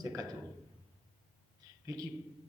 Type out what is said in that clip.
Zekati oluyor. Peki.